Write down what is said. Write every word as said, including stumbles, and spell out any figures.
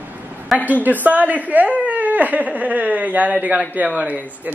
Connecting to Salih. ഞാനായിട്ട് connect ചെയ്യാൻ പോവാണ് ഗൈസ്.